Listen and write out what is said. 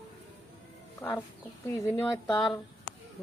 কার কি জানি হয় তার।